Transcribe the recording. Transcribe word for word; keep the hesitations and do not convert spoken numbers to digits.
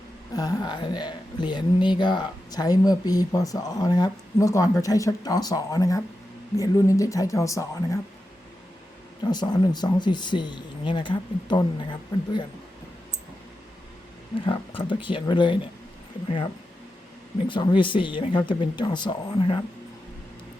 อ่าเหรียญนี่ก็ใช้เมื่อปีพศนะครับ เมื่อก่อนก็ใช้จอสอนะครับ เหรียญรุ่นนี้จะใช้จอสอนะครับ จอสอหนึ่งสองสี่สี่อย่างเงี้ยนะครับ เป็นต้นนะครับเพื่อนๆนะครับ เขาจะเขียนไว้เลยเนี่ยเห็นไหมครับ หนึ่งสองสี่สี่นะครับ จะเป็นจอสอนะครับ